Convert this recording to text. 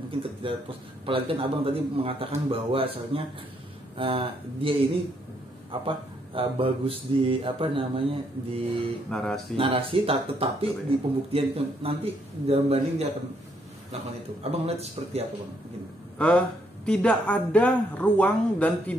Mungkin tidak, apalagi kan abang tadi mengatakan bahwa asalnya dia ini apa bagus di apa namanya di narasi, tetapi di pembuktian itu nanti dalam banding dia akan melakukan itu. Abang melihat seperti apa, Bang? Mungkin. Tidak ada ruang dan